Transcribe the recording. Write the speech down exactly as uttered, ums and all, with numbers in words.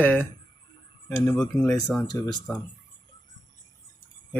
ఎన్ని బుకింగ్లు వేసామని చూపిస్తాను.